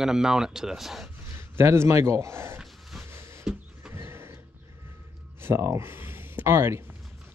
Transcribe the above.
Gonna mount it to this. That is my goal. So, alrighty.